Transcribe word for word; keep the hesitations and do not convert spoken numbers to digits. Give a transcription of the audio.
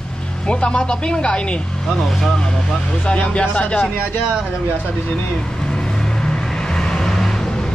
Mau tambah topping enggak ini? Oh, nggak usah, nggak apa-apa. Nggak usah, yang biasa aja. Di sini aja, yang biasa di sini.